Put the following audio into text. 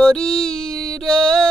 রে।